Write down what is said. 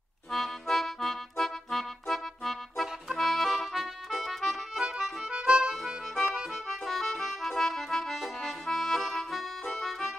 (no speech)